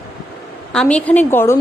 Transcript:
আমি এখানে গরম